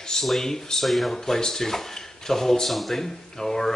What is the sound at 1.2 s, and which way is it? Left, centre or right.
Speech, centre.